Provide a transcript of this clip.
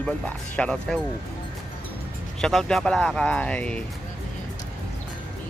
Balbas, shoutout sa'yo. Shoutout nga pala kay